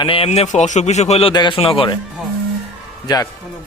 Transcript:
মানে এমনি অসুখ বিসুখ হইলেও দেখাশোনা করে। হ্যাঁ। যাক।